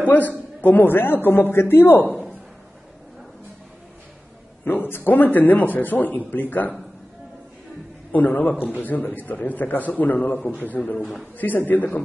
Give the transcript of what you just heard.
Pues, como real, como objetivo. ¿No? ¿Cómo entendemos eso? Implica una nueva comprensión de la historia, en este caso, una nueva comprensión de lo humano. ¿Sí se entiende?